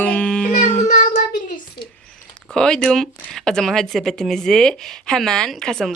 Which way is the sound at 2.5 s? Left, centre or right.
Centre.